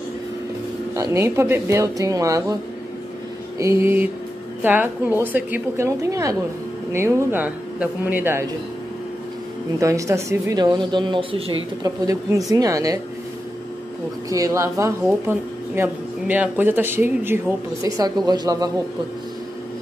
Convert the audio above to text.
Nem pra beber eu tenho água. E tá com louça aqui porque não tem água em nenhum lugar da comunidade. Então a gente tá se virando, dando o nosso jeito pra poder cozinhar, né? Porque lavar roupa, minha coisa tá cheia de roupa. Vocês sabem que eu gosto de lavar roupa.